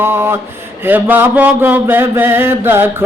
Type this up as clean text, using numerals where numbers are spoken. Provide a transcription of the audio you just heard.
হে বাবা গো, ভেবে দেখো।